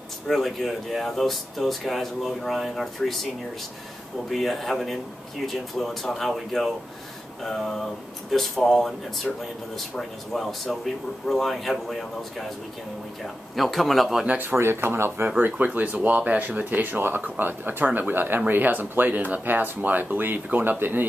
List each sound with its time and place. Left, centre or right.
0.3 s speech: centre
4.3 s speech: centre
14.2 s speech: right
14.5 s speech: right
15.2 s speech: right